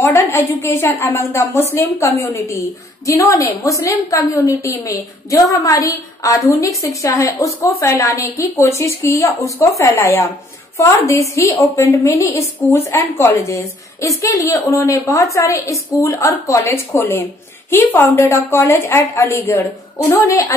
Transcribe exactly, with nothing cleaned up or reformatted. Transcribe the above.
Modern education among the Muslim community, जिन्होंने मुस्लिम community में जो हमारी आधुनिक शिक्षा है उसको फैलाने की कोशिश की या उसको फैलाया। For this he opened many schools and colleges. इसके लिए उन्होंने बहुत सारे स्कूल और कॉलेज खोले। He founded a college at Aligarh. उन्होंने।